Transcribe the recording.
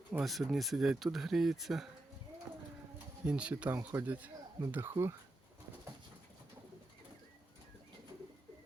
Ось одні сидять тут гріються, інші там ходять на даху.